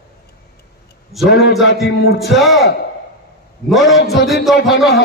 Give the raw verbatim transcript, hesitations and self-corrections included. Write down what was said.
জনজাতি মোর্চা নরক যদি দফানো।